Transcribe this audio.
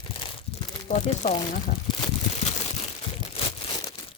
ตัวที่สองนะคะ